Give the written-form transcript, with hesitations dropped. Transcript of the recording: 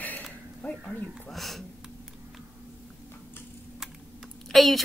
Why are you clapping? Are you